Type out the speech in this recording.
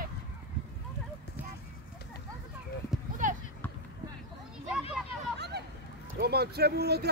Roman, czemu od